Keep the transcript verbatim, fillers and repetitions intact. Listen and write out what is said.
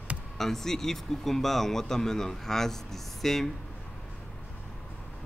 And see if cucumber and watermelon has the same.